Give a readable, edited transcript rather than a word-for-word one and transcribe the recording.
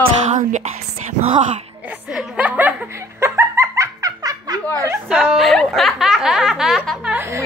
Tongue SMR. You are so.